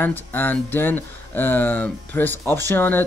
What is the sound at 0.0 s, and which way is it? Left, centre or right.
Speech, left.